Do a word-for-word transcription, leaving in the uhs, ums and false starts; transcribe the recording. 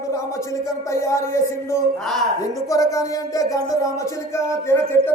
రామచిలుకను తయారు చేసిండు. ఎందుకొరకని అంటే గండు రామచిలుక తెర చెట్ట.